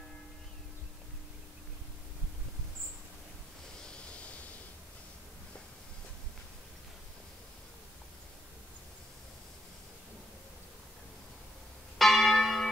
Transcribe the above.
(no speech)